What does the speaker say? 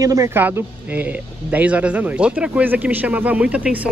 Do mercado, 10 horas da noite. Outra coisa que me chamava muita atenção.